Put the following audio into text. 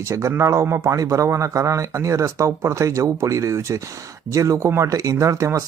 છે. ગરનાળાઓમાં પાણી ભરાવાના કારણે અન્ય રસ્તા ઉપર થઈ જવું પડી રહ્યું છે, જે લોકો માટે ઈંધણ તેમજ